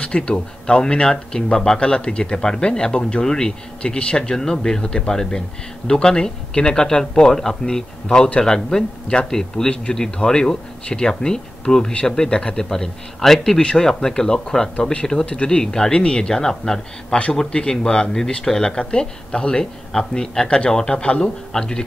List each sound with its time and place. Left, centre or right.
0.0 s speech: left; by 13.6 s centre
13.6 s speech: left
15.3 s speech: left
15.6 s speech: centre
20.4 s speech: left